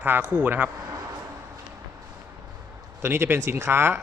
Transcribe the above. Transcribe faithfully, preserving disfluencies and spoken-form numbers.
ทาคู่นะครับ ตัวนี้จะเป็นสินค้า